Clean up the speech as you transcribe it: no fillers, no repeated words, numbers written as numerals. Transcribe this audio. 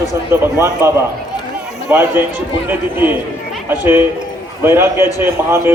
संत भगवान बाबा आज ज्यांची पुण्यतिथी आहे, असे वैराग्याचे महामेरू.